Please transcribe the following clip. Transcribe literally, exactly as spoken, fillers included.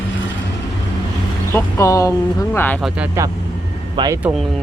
พวกกองทั้งหลายเขาจะจับ ไว้ตรง